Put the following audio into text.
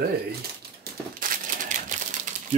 Today.